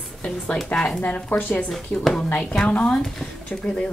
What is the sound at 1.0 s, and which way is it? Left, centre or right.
Speech, left.